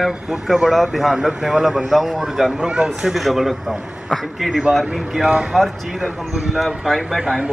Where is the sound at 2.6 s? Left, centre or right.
Right.